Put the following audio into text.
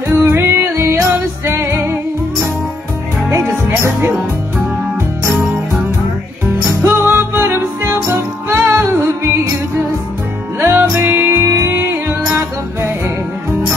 Who really understands. They just never do. Who won't put himself above me? You just love me like a man.